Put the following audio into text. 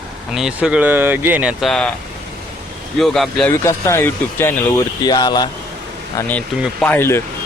आणि सगळं घेण्याचा योग आपल्या विकास यूट्यूब चॅनलवरती आला आणि तुम्ही पाहिलं.